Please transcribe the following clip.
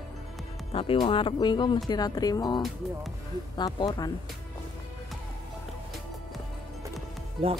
Tapi wong arep kuwi engko mesti ra trimo laporan. Lah.